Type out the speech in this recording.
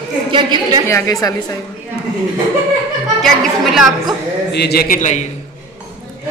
क्या गिफ्ट है? ये आ गई साली साहिब। क्या गिफ्ट मिला आपको? ये जैकेट लाई है।